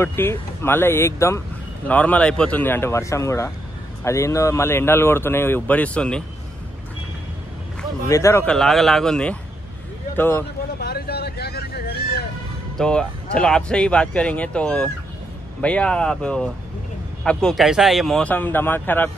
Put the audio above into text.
కొట్టి మళ్ళీ ఏకదమ్ నార్మల్ అయిపోతుంది. అంటే వర్షం కూడా అదేందో మళ్ళీ ఎండలు కొడుతున్నాయి, ఉబ్బరిస్తుంది. వెదర్ ఒక లాగా లాగుంది. तो चलो आपसे ही बात करेंगे. तो भैया, आपको कैसा है ये मौसम? दिमाग खराब.